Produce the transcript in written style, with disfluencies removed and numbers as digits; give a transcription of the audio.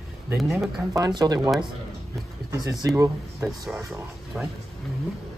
They never can find each other. Otherwise, if this is zero, that's rational, right? Mm-hmm.